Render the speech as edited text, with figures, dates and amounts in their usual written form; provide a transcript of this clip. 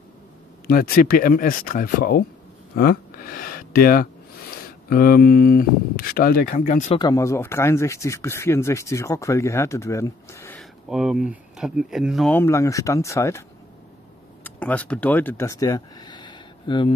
Na, CPM S3V. Ja, der Stahl, der kann ganz locker mal so auf 63 bis 64 Rockwell gehärtet werden. Hat eine enorm lange Standzeit, was bedeutet, dass der